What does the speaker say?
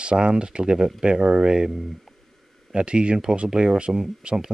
Sand, it'll give it better adhesion possibly, or something.